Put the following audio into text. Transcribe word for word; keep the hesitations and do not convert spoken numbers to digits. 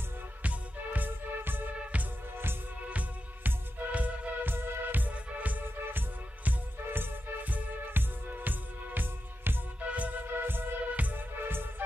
(no speech)